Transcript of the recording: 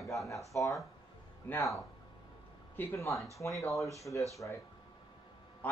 Gotten that far. Now, keep in mind, $20 for this, right?